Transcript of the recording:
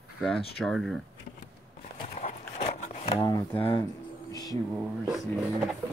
Fast charger. Along with that, she will receive